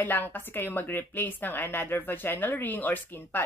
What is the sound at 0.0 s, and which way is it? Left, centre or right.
Speech, left.